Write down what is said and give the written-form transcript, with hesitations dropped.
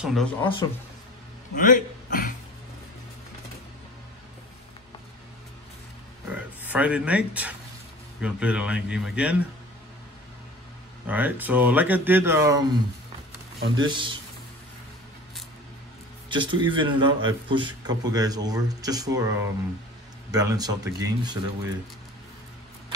That was awesome. All right. All right, Friday night. We're gonna play the line game again. All right, so like I did on this, just to even it out, I pushed a couple guys over just for balance out the game so that way.